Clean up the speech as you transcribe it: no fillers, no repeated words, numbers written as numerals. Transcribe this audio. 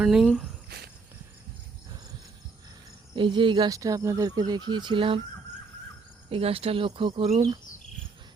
Morning. এই যে এই গাছটা আপনাদেরকে দেখিয়েছিলাম, এই গাছটা লক্ষ্য করুন।